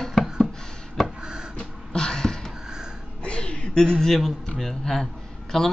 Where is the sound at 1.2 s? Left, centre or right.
Centre.